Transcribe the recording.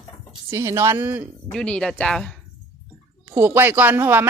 สิให้นอนอยู่นี่ละจ้ะ ผูกไว้ก่อนเพราะว่า